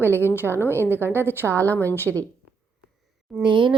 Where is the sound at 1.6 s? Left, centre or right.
Left.